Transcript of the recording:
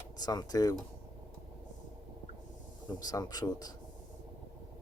Sam tył lub sam przód.